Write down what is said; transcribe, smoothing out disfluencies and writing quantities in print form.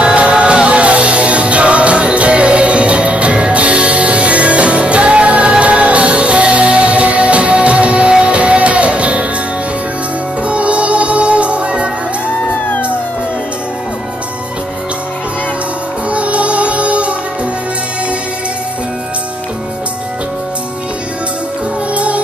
You go today.